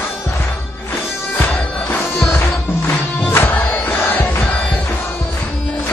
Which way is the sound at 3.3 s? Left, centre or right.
Left.